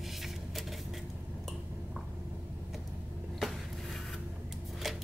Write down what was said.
(no speech)